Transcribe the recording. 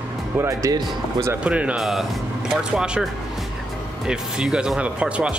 What I did was I put it in a parts washer. If you guys don't have a parts washer,